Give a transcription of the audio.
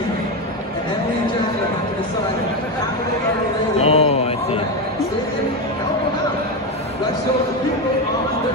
And Emily and Jacqueline have to decide how they are related. Oh, I see. Stadium, help them out. Let's show the people on the